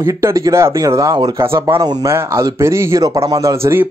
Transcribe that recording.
Hit அடிக்கல அப்படிங்கிறது தான் ஒரு கசப்பான உண்மை. அது பெரிய ஹீரோ படமா இருந்தாலும் சரி,